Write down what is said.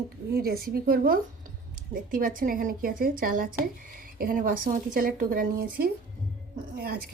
Recipe করব। দেখতেই পাচ্ছেন এখানে কি আছে, চাল আছে। এখানে বাসমতি চালের টুকরা নিয়েছি। আজকে।